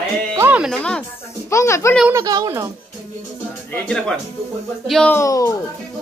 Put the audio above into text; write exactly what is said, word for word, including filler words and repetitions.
Come nomás. Ponga, ponle uno cada uno. ¿Quién quiere jugar? Yo.